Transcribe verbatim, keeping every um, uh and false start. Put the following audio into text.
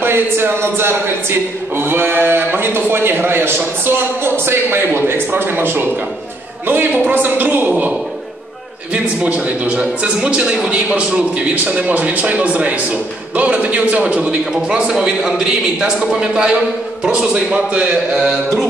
На дзеркальці, в е, магнітофоні грає шансон, ну, все як має бути, як справжня маршрутка. Ну і попросимо другого. Він змучений дуже. Це змучений водій маршрутки, він ще не може, він щойно з рейсу. Добре, тоді у цього чоловіка попросимо, він Андрій, мій тезко, пам'ятаю. Прошу займати е, другу.